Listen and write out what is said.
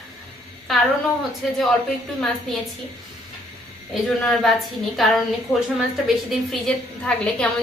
কারণও হচ্ছে যে অল্প একটু মাছ নিয়েছি, এই জন্য আর বাছিনি, কারণ খোলসা মাছটা বেশি দিন ফ্রিজে থাকলে কেমন।